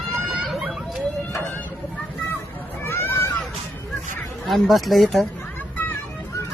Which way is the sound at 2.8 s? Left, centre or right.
Left.